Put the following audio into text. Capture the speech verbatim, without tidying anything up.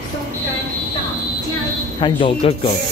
憨豆哥哥。